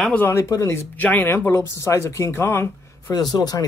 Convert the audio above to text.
Amazon, they put in these giant envelopes the size of King Kong for this little tiny